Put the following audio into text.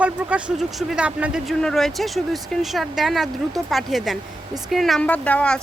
সকল প্রকার সুযোগ সুবিধা আপনাদের জন্য রয়েছে। শুধু স্ক্রিনশট দেন আর দ্রুত পাঠিয়ে দেন। স্ক্রিনে নাম্বার দেওয়া আছে।